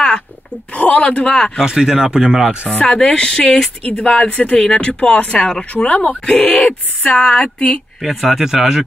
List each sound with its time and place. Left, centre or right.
0.7 s speech: left
1.6 s speech: centre
2.8 s speech: left
6.2 s speech: left
8.0 s speech: centre